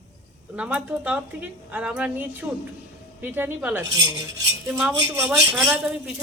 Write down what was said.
নামাতো তাওয়ার থেকে, আর আমরা নিয়ে ছুট পিঠা নিয়ে পালাতাম আমরা। যে মা বলতো, বাবা সারা রাত আমি পিঠা।